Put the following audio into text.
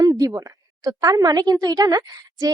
দিব না। তো তার মানে কিন্তু এটা না যে।